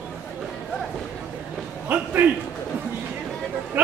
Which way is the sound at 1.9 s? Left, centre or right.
Right.